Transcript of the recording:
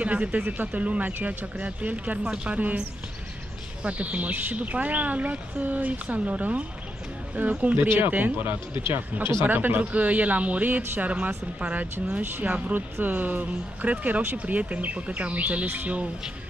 Viziteze toată lumea ceea ce a creat el, chiar mi se pare foarte frumos. Și după aia a luat Yves Saint Laurent cu un De ce a prieten. Cumpărat? De ce a cumpărat? Ce s-a A cumpărat pentru întâmplat? Că el a murit și a rămas în paragină și a vrut, cred că erau și prieteni, după câte am înțeles eu.